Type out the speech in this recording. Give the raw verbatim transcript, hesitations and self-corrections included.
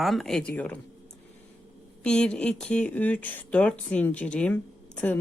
Ediyorum. bir, iki, üç, dört zincirim. Tığımı